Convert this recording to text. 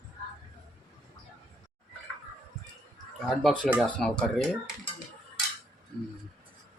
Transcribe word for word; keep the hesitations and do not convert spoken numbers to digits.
Hot బాక్స్లో చేస్తున్నావు curry. ఉమ్.